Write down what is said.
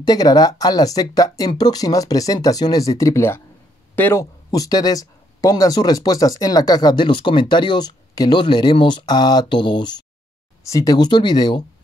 Integrará a la secta en próximas presentaciones de AAA. Pero ustedes pongan sus respuestas en la caja de los comentarios, que los leeremos a todos. Si te gustó el video,